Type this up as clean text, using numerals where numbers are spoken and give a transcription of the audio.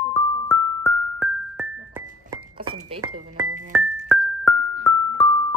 Got some Beethoven over here.